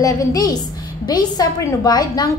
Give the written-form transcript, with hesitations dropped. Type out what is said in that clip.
11 days. Based sa provide ng